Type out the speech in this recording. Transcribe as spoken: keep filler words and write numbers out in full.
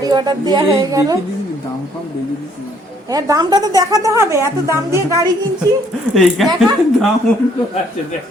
Order দেওয়া হয়ে গেল। দাম ফাম দেখিয়ে দিস. হ্যাঁ, দামটা তো দেখাতে হবে, এত দাম দিয়ে গাড়ি কিনছি। এইখানে দাম আছে।